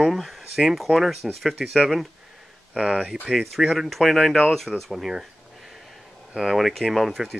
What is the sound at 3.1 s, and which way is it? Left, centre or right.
Speech, centre.